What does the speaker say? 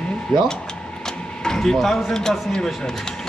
Ja? Die 1000 das nehme ich nicht.